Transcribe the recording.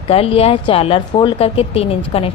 कर लिया है। चार फोल्ड करके 3 इंच का।